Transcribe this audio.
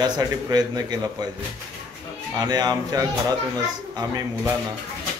यासाठी प्रयत्न केला पाहिजे आणि आमच्या घरातूनच आम्ही मुलांना.